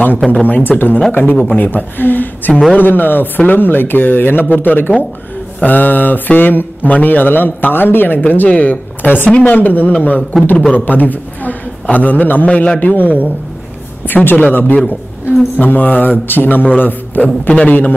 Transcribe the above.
பண்ணுற mind set இருந்ததுன்னா கண்டிப்பாக பண்ணியிருப்பேன். See, more than film, like என்னை பொறுத்த வரைக்கும் ஃபேம், மணி அதெல்லாம் தாண்டி எனக்கு தெரிஞ்சு சினிமான்றது வந்து நம்ம கொடுத்துட்டு போகிற பதிவு. அது வந்து நம்ம இல்லாட்டியும் ஃப்யூச்சரில் அது அப்படியே இருக்கும். நம்மளோட பின்னாடி நம்ம.